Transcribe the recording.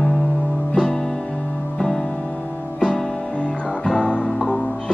네가 가고.